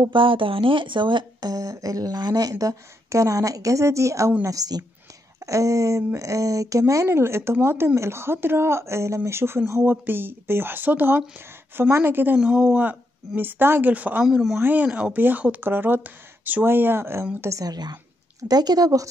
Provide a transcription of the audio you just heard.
بعد عناء، سواء العناء ده كان عناء جسدي أو نفسي. كمان الطماطم الخضراء لما يشوف ان هو بيحصدها، فمعنى كده ان هو مستعجل في أمر معين أو بياخد قرارات شوية متسرعة. ده كده.